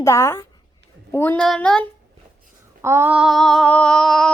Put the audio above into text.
오늘은.